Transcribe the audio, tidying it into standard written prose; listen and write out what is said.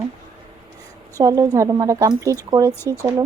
চলো ঝাড়ু মারা কমপ্লিট করেছি, চলো।